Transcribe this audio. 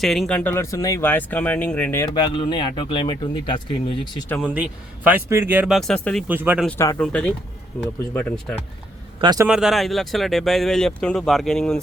Steering controllers ఉన్నాయి, voice commanding, రెండు air బ్యాగులు ఉన్నాయి, ఆటో క్లైమేట్ ఉంది, touch screen music system ఉంది, 5 speed gear box వస్తుంది, push button start ఉంటుంది. ఇంకా push button start. Customer ధర 5,75,000 చెప్తుండు, బార్గెనింగ్ ఉంది.